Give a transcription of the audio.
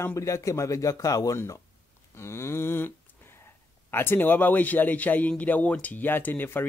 Tambulirako emabegako awo nno. Ate ne wabaawo ekirala ekyayingirawo nti ye ate ne.